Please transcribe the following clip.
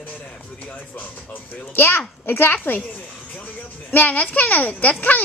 Yeah, exactly. Man, that's kind of.